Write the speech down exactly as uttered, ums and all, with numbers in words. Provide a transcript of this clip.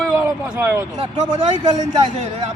વાળો પાછો આવ્યો હતો. લઠ્ઠો બધો અહીં કરી લઈને જાય છે.